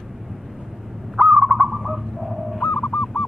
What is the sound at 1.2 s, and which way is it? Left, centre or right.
Owl, centre.